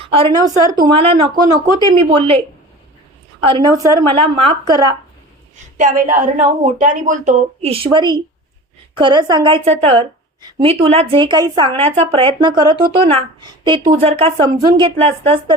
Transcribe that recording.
Arnav sir, तुम्हाला नको नको ते मी बोलले. अर्णव सर, मला माफ करा. त्यावेळेला अर्णव मोठ्याने बोलतो, ईश्वरी, खरं सांगायचं तर मी तुला जे काही सांगण्याचा प्रयत्न करत होतो ना, ते तू जर का समजून घेतलं असतंस तर.